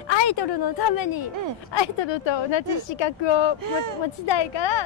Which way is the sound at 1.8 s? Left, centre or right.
Left.